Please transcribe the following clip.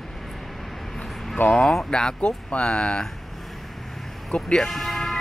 Có đá cốp và cốp điện.